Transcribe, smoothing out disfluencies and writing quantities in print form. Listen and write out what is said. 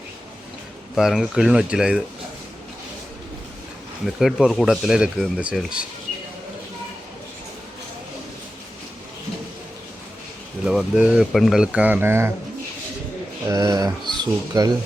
பாருங்கள், கிளிநொச்சியில் இது இந்த கேட்போர் கூடத்தில் இருக்குது இந்த சேல்ஸ். இதில் வந்து பெண்களுக்கான ஷூக்கள்.